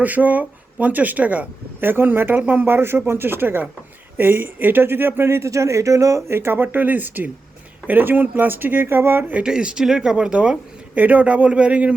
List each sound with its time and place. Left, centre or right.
0.0 s speech: right
5.5 s speech: right
6.3 s speech: right
9.4 s speech: centre